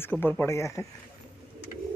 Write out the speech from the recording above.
इसके ऊपर पड़ गया है।